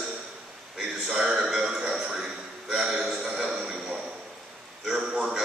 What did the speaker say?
They desired a better country, that is, a heavenly one. Therefore